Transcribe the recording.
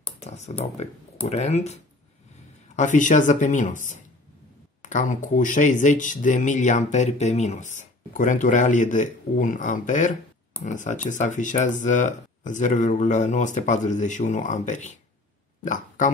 Da, să dau pe curent. Afișează pe minus. Cam cu 60 de miliamperi pe minus. Curentul real e de 1 ampere, însă acesta afișează 0,941 amperi. Da, cam.